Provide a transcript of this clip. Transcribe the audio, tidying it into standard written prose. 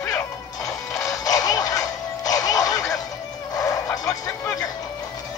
竜巻旋風脚。